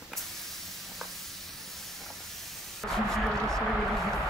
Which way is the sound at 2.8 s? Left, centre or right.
Centre.